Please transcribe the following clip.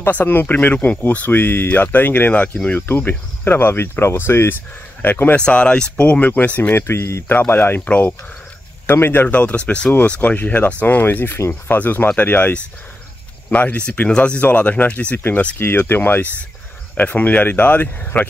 Passado no primeiro concurso e até engrenar aqui no YouTube, gravar vídeo para vocês, começar a expor meu conhecimento e trabalhar em prol também de ajudar outras pessoas, corrigir redações, enfim, fazer os materiais nas disciplinas, as isoladas nas disciplinas que eu tenho mais familiaridade, para que